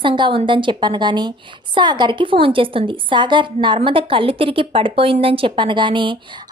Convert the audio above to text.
ఉందని చెప్పాను కానీ సాగర్కి ఫోన్ చేస్తుంది. సాగర్, నర్మద కళ్ళు తిరిగి పడిపోయిందని చెప్పాను కానీ.